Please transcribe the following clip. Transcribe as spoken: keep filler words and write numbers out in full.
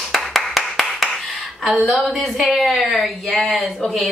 I love this hair. Yes. Okay.